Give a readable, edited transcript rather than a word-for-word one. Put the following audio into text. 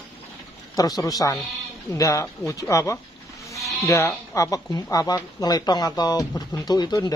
Terus-terusan, ndak ngeletong atau berbentuk itu.